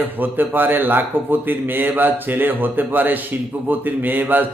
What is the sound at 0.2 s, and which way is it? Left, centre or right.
Speech, right.